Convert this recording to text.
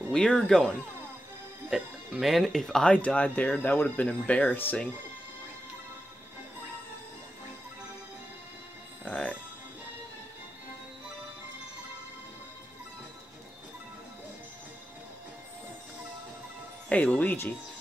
We're going. Man, if I died there, that would have been embarrassing. Alright. Hey, Luigi.